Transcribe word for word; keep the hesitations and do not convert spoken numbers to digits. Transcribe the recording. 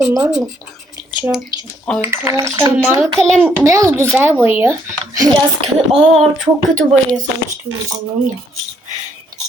Bunlar mı? İçine atacağım. Arkadaşlar, mavi kalem biraz güzel boyuyor. Biraz kö- Aa, çok kötü boyuyor sanmıştım ben. Allah'ım ya.